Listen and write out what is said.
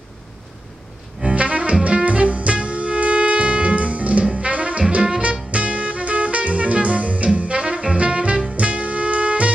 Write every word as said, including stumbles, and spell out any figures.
(no speech)